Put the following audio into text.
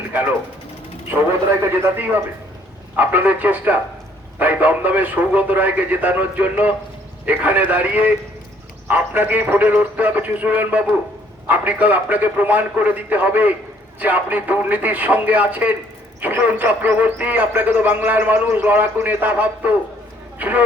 কেন? সৌগত রায়কে জেতাতেই হবে, আপনাদের চেষ্টা। তাই দমদমে সৌগত রায়কে জেতানোর জন্য এখানে দাঁড়িয়ে আপনাকেই ভোটে লড়তে হবে সুজন বাবু। আপনাকে প্রমাণ করে দিতে হবে যে আপনি দুর্নীতির সঙ্গে আছেন। সুজন চক্রবর্তী, আপনাকে তো বাংলার মানুষ লড়াকু নেতা ভাবতো। সুজন।